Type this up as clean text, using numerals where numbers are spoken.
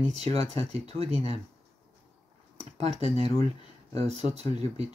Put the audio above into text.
Veniți și luați atitudine. Partenerul, soțul, iubitul.